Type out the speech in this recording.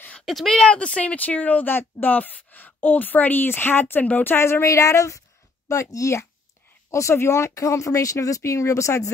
It's made out of the same material that the old Freddy's hats and bow ties are made out of. But yeah. Also, if you want confirmation of this being real besides